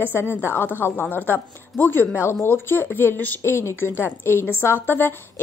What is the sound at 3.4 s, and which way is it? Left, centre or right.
A woman's voice, left.